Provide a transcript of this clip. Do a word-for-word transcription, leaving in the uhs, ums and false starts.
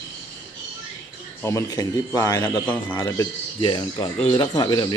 พอมันแข็งที่ปลายนะเราต้องหาอะไรไปแหย่มันก่อนก็คือลักษณะเป็นแบบนี้